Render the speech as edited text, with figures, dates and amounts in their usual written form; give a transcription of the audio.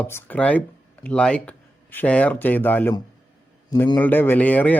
Subscribe, like, share ചെയ്താലും നിങ്ങളുടെ വിലയേറിയ.